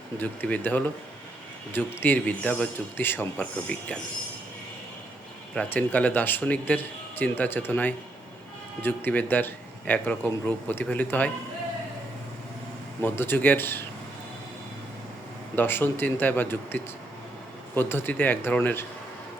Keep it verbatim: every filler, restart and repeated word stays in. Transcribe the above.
যুক্তিবিদ্যা হলো যুক্তির বিদ্যা বা যুক্তি সম্পর্ক বিজ্ঞান। প্রাচীনকালে দার্শনিকদের চিন্তা চেতনায় যুক্তিবিদ্যার একরকম রূপ প্রতিফলিত হয়। মধ্যযুগের দর্শন চিন্তায় বা যুক্তি পদ্ধতিতে এক ধরনের।